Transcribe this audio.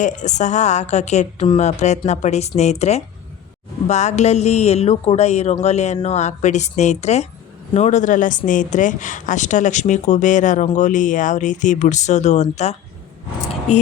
ಸಹ ಹಾಕೋಕ್ಕೆ ಪ್ರಯತ್ನ ಪಡಿ ಸ್ನೇಹಿತರೆ. ಬಾಗಿಲಲ್ಲಿ ಎಲ್ಲೂ ಕೂಡ ಈ ರಂಗೋಲಿಯನ್ನು ಹಾಕಬೇಡಿ ಸ್ನೇಹಿತರೆ. ನೋಡಿದ್ರಲ್ಲ ಸ್ನೇಹಿತರೆ, ಅಷ್ಟಲಕ್ಷ್ಮಿ ಕುಬೇರ ರಂಗೋಲಿ ಯಾವ ರೀತಿ ಬಿಡಿಸೋದು ಅಂತ. ಈ.